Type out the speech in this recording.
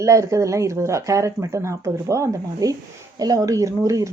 எல்லாம் இருக்கிறதெல்லாம் 20 ரூபா. கேரட் மட்டும் 40 ரூபா. அந்த மாதிரி எல்லாம் ஒரு 200.